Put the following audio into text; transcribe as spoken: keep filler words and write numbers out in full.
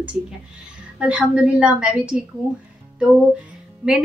ठीक है, अल्हम्दुलिल्लाह मैं भी ठीक हूँ। तो मैंने।